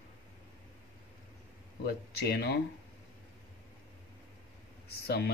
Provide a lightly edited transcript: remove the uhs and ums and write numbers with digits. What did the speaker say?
વચ્ચેનો સમય.